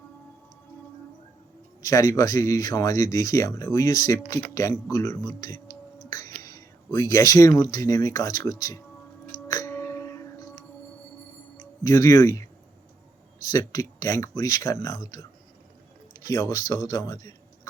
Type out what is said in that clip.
চারিপাশে যে সমাজে দেখি আমরা, ওই যে সেপটিক ট্যাঙ্কগুলোর মধ্যে, ওই গ্যাসের মধ্যে নেমে কাজ করছে। যদি ওই সেপটিক ট্যাঙ্ক পরিষ্কার না হতো, কি অবস্থা হতো আমাদের।